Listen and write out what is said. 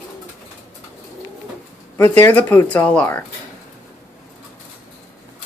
But there the boots all are.